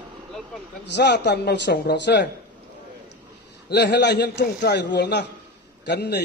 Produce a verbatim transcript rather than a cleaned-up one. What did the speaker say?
Lalpan kan zatan mal song ro se. Le helai hian tawngtai rualna kan nei.